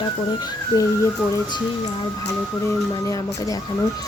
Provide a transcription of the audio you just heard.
করে বেরিয়ে পড়েছি আর ভালো করে মানে আমাকে দেখানোর।